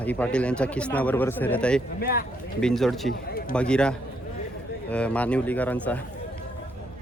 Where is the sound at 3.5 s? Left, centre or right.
Centre.